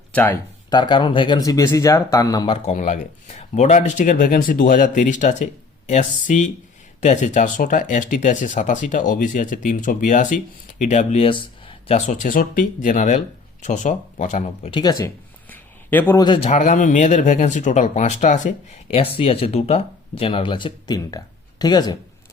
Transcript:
চাই, তার কারণ ভ্যাকেন্সি বেশি যার, তার নাম্বার কম লাগে। বর্ডার ডিস্ট্রিক্টের ভ্যাকেন্সি 2030টা আছে। এসসিতে আছে 400টা, এসটিতে আছে 87টা, ওবিসি আছে 382, ইডাব্লিউএস 466, জেনারেল 695, ঠিক আছে। এরপর বলছে ঝাড়গ্রামে মেয়েদের ভ্যাকেন্সি টোটাল 5টা আছে, এসসি আছে 2টা, জেনারেল আছে 3টা, ঠিক আছে।